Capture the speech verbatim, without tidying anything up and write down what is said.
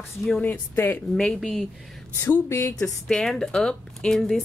Units that may be too big to stand up in this.